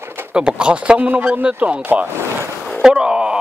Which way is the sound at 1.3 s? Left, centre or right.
Right.